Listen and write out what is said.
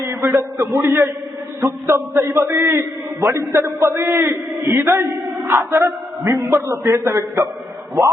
விடத்து முடியை சுத்தம் செய்வது, வடித்தெடுப்பது, இதை ஹசரத் மிம்பர்ல பேச வைக்கும்.